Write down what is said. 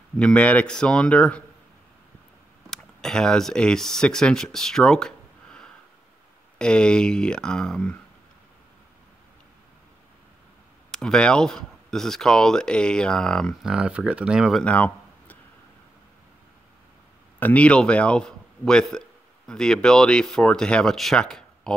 Pneumatic cylinder has a 6-inch stroke, a valve. This is called a, I forget the name of it now, a needle valve with the ability for it to have a check.